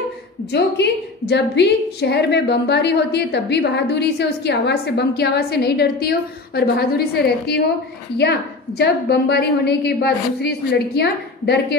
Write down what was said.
जो कि जब भी शहर में बमबारी होती है तब भी बहादुरी से उसकी आवाज़ से, बम की आवाज़ से नहीं डरती हो और बहादुरी से रहती हो, या जब बमबारी होने के बाद दूसरी लड़कियां डर के।